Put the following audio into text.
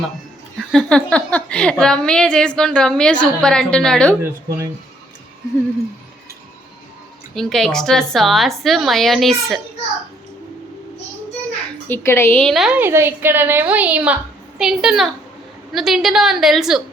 రమ్యే చేసుకొని రమ్యే సూపర్ అంటున్నాడు. చేసుకొని ఇంకా extra sauce, mayonnaise. ఇక్కడ ఈయన, ఇదో ఇక్కడనేమో ఈమ. తింటున్నా, నువ్వు తింటున్నావు అని తెలుసు.